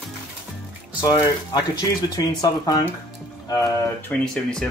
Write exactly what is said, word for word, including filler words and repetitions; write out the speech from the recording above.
So I could choose between Cyberpunk uh, twenty seventy-seven.